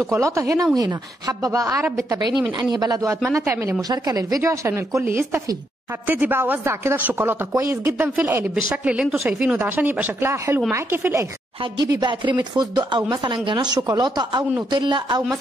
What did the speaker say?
شوكولاتة هنا وهنا. حابة بقى اعرف بتتابعيني من انهي بلد، وأتمنى تعملي مشاركة للفيديو عشان الكل يستفيد. هبتدي بقى أوزع كده الشوكولاتة كويس جدا في القالب بالشكل اللي انتوا شايفينه ده عشان يبقى شكلها حلو معاكي في الآخر. هتجيبي بقى كريمة فستق أو مثلا جناش شوكولاتة أو نوتيلا أو مثلا.